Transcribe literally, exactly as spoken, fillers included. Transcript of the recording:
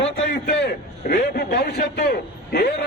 ప్రోత్సహిస్తే రేపు భవిష్యత్తు ఏ.